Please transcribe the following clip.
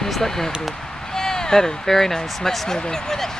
Just let gravity. Better, very nice, much smoother.